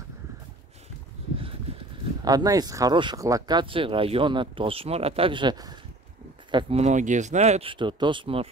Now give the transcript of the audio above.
Одна из хороших локаций района Тосмур, а также, как многие знают, что Тосмур